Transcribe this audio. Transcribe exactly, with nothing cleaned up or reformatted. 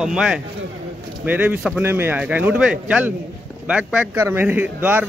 और मैं मेरे भी सपने में आएगा, उठ बे चल बैग पैक कर मेरे द्वार।